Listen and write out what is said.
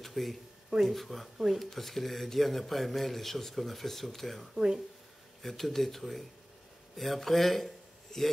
Détruit une fois. Oui. Parce que Dieu n'a pas aimé les choses qu'on a fait sur terre. Oui. Il a tout détruit. Et après, il y a